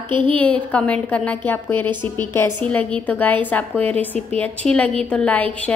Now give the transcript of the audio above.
के ही ये कमेंट करना कि आपको ये रेसिपी कैसी लगी। तो गाइस आपको ये रेसिपी अच्छी लगी तो लाइक शेयर।